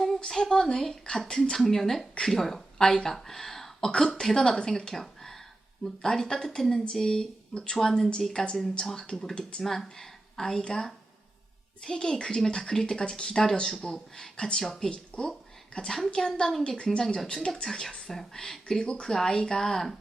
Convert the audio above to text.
총 3번을 같은 장면을 그려요. 아이가. 그것 대단하다 생각해요. 뭐 날이 따뜻했는지 뭐 좋았는지까지는 정확하게 모르겠지만 아이가 세 개의 그림을 다 그릴 때까지 기다려주고 같이 옆에 있고 같이 함께 한다는 게 굉장히 저는 충격적이었어요. 그리고 그 아이가